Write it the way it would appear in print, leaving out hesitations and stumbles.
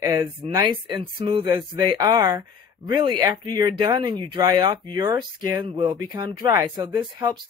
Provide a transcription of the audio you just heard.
As nice and smooth as they are, really after you're done and you dry off, your skin will become dry. So this helps